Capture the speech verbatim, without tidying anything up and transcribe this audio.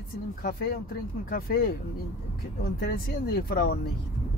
Sitzen im Café und trinken Kaffee und interessieren die Frauen nicht.